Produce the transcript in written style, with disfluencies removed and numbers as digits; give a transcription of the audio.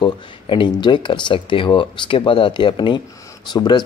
And enjoy कर सकते हो। उसके बाद आती है अपनी सुब्रत।